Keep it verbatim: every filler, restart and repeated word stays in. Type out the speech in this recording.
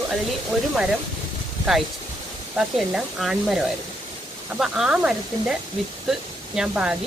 അതിൽ ഒരു മരം കായ്ച്ചു, ബാക്കിയെല്ലാം ആൺമരമായിരുന്നു. അപ്പോൾ ആ മരത്തിന്റെ വിത്ത് ഞാൻ പാകി.